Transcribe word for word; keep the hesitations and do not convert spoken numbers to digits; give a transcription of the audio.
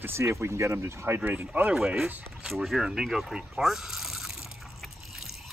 To see if we can get them to hydrate in other ways. So we're here in Mingo Creek Park.